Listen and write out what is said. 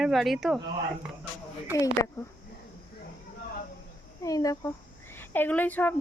বাড়ি তো। এই দেখো, এই দেখো, এগুলোই সব।